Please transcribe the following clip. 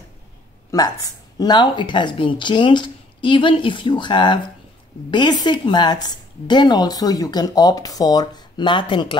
maths. Now it has been changed. Even if you have basic maths, then also you can opt for math in class.